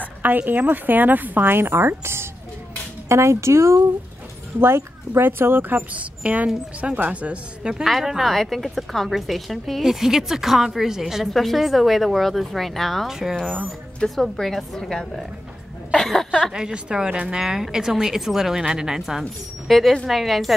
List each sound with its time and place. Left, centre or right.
0.2 s a woman's voice: right
3.1 s speech: right
4.6 s a woman's voice: right
7.7 s a woman's voice: centre
14.0 s a woman's voice: centre
16.5 s a woman's voice: centre